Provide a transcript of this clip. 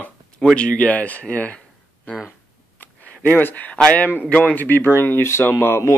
Would you guys? Yeah. No. Anyways, I am going to be bringing you some more.